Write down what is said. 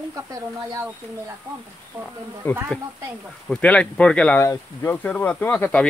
Nunca, pero no he hallado quien me la compre, porque en verdad no tengo. Usted la, porque la, yo observo la tunga que todavía.